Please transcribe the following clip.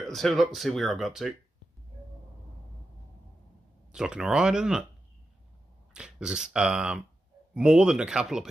Let's have a look and see where I've got to. It's looking all right, isn't it? There's more than a couple of